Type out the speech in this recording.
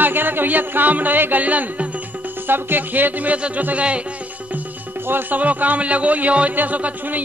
कह रहे कि भैया काम रहे गल्लन, सबके खेत में तो जुत गए और सबरो काम लगो ही हो, इतने सो कछु नहीं।